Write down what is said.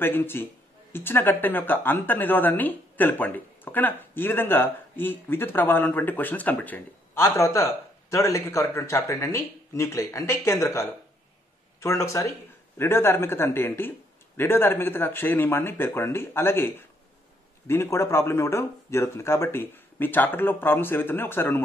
ఉపయోగించి ఇచ్చిన ఘట్టం యొక్క అంతర్నిరోధాన్ని తెలుపండి. ఓకేనా? ఈ విధంగా ఈ విద్యుత్ ప్రవాహాలు ఉన్నటువంటి క్వశ్చన్స్ కంప్లీట్ చేయండి. ఆ తర్వాత థర్డ్ లెక్క కవర్ చాప్టర్ ఏంటండి? న్యూక్లియై అంటే కేంద్రకాలు. చూడండి ఒకసారి, రేడియోధార్మికత అంటే ఏంటి, రేడియోధార్మికత క్షయ నియమాన్ని పేర్కొనండి. అలాగే దీనికి కూడా ప్రాబ్లం ఇవ్వడం జరుగుతుంది. కాబట్టి మీ చాప్టర్లో ప్రాబ్లమ్స్ ఏవైతే ఉన్నాయో ఒకసారి 2-3